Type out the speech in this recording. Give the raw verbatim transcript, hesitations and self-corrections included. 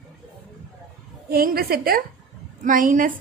ஏங்கிற set minus.